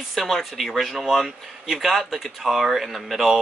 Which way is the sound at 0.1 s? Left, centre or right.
Centre.